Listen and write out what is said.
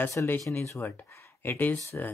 Acceleration is what? It is